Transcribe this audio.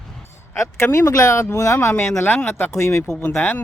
At kami maglalakad muna, mamaya na lang at ako'y may pupuntahan.